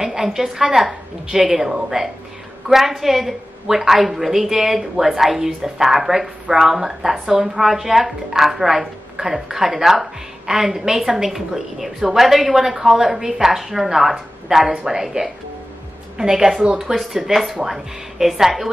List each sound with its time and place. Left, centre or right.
0.0 s speech: centre
14.7 s a woman's voice: right
15.0 s speech: centre
16.8 s speech: centre